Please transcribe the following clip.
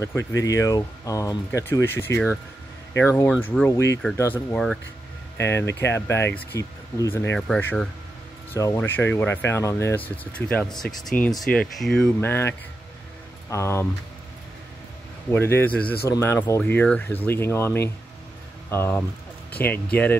A quick video. Got two issues here. Air horn's real weak or doesn't work, and the cab bags keep losing air pressure. So I want to show you what I found on this. It's a 2016 CXU Mack. What it is is this little manifold here is leaking on me. Can't get it.